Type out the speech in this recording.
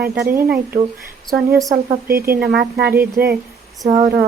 ಇದ್ದಾರೆ, ಏನಾಯಿತು? ಸೊ ನೀವು ಸ್ವಲ್ಪ ಪ್ರೀತಿಯಿಂದ ಮಾತನಾಡಿದರೆ ಸೊ ಅವರು.